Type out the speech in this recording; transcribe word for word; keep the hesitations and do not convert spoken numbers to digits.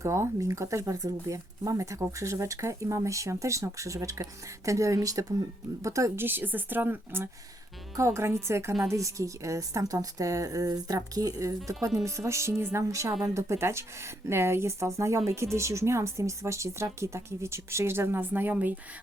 Bingo też bardzo lubię. Mamy taką krzyżóweczkę i mamy świąteczną krzyżóweczkę. Ten biały miś to, bo to gdzieś ze stron mm, koło granicy kanadyjskiej, e, stamtąd te e, zdrapki. E, Dokładnej miejscowości nie znam, musiałabym dopytać. Jest to znajomy. Kiedyś już miałam z tej miejscowości zdrapki, takie, wiecie, przyjeżdżał na znajomy.